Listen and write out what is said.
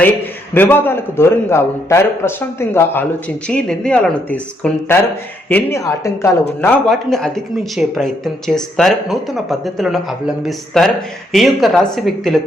వివాదాలకు దూరంగా ఉంటారు. ప్రశాంతంగా ఆలోచించి నిర్ణయాలను తీసుకుంటారు. ఎన్ని ఆటంకాలు ఉన్నా వాటిని అధిగమించే ప్రయత్నం చేస్తారు. నూతన పద్ధతులను అవలంబిస్తారు. ఈ యొక్క రాశి వ్యక్తులకు.